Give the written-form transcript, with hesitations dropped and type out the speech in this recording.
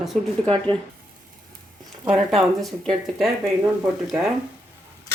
சுட்டுட்டு காட்டுறேன். பரோட்டா வந்து சுட்டு எடுத்துட்டேன். இப்போ இன்னொன்று போட்டிருக்கேன்.